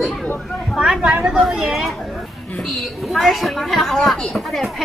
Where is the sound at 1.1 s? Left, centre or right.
Centre.